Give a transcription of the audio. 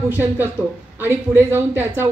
भूषण करतो आणि पुढे जाऊन त्याचा.